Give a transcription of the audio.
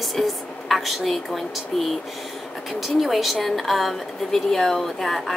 This is actually going to be a continuation of the video that